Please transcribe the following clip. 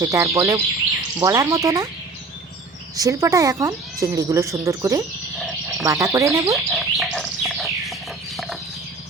সেটা আর বলার মতো না। শিল্পটা এখন চিংড়িগুলো সুন্দর করে বাটা করে নেব।